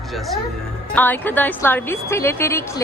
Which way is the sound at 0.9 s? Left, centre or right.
Centre.